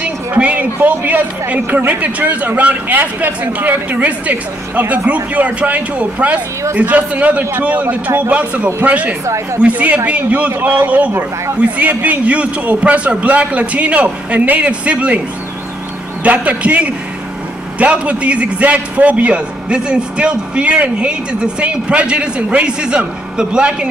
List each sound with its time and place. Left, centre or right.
0.4 s speech: right
9.2 s speech: right
9.6 s speech: right
16.2 s a man's voice: right